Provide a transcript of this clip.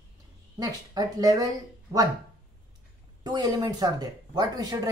Next, at level 1, two elements are there. What we should write?